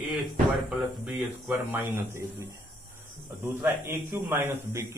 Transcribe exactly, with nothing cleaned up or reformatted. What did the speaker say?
A square plus B square minus A B और दूसरा a cube minus b cube.